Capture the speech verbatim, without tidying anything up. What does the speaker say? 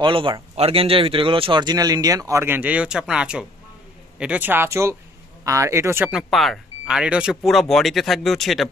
All over অর্গ্যানজার ভিতরে। এগুলো হচ্ছে original Indian organza. এই হচ্ছে আপনার আঁচল, এটা হচ্ছে আঁচল, আর এটা হচ্ছে আপনার পাড়, আর এটা হচ্ছে পুরো বডিতে থাকবে হচ্ছে এটা।